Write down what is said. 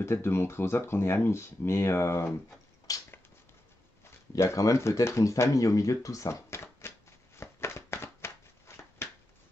Peut-être de montrer aux autres qu'on est amis, mais il y a quand même peut-être une famille au milieu de tout ça.